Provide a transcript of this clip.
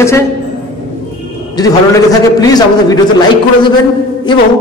যদি ভালো লেগে থাকে প্লিজ আমাদের ভিডিওতে লাইক করে দেবেন এবং।